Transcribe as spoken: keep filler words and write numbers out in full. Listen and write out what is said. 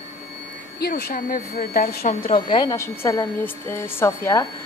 I ruszamy w dalszą drogę. Naszym celem jest Sofia.